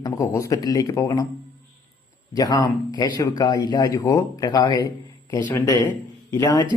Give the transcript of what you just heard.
നമുക്ക് ഹോസ്പിറ്റലിലേക്ക് പോകണം. ജഹാം കേശവ് കാ ഇലാജ് ഹോ രഹാ ഹേ. കേശവന്റെ ഇലാജ്.